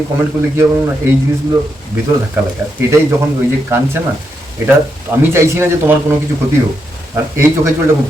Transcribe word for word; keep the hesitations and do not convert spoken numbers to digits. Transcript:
Comment করলে কী হবে না, এই জিনিসগুলো ভেতরে ধাক্কা লাগে। আর এটাই যখন ওই যে কাঁদছে না, এটা আমি চাইছি না যে তোমার কোনো কিছু ক্ষতি হোক, আর এই চোখের জলটা খুব।